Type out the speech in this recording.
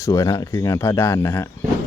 สวยนะฮะคืองานผ้าด้านนะฮะ